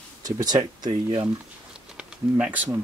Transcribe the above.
to protect the maximum.